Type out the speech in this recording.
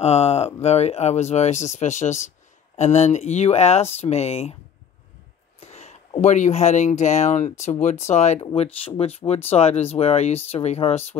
I was very suspicious. And then you asked me, what are you heading down to Woodside? Which Woodside is where I used to rehearse.